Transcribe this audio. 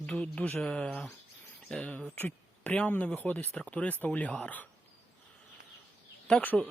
Дуже чуть прям не виходить з тракториста олігарх. Так що.